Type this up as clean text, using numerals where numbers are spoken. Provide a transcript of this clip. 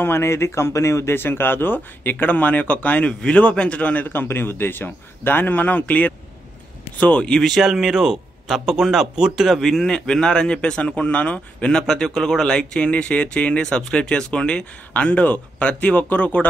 అనేది కంపెనీ ఉద్దేశం కాదు. ఇక్కడ మన యొక్క కాయిన్ విలువ పెంచడం అనేది కంపెనీ ఉద్దేశం. దాన్ని మనం క్లియర్. సో ఈ విషయాలు మీరు తప్పకుండా పూర్తిగా విన్నారని చెప్పేసి అనుకుంటున్నాను. విన్న ప్రతి ఒక్కరు కూడా లైక్ చేయండి, షేర్ చేయండి, సబ్స్క్రైబ్ చేసుకోండి. అండ్ ప్రతి ఒక్కరూ కూడా.